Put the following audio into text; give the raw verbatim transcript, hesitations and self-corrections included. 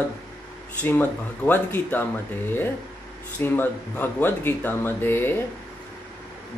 Shrimad भगवद्गीतामध्ये Shrimad भगवद्गीतामध्ये.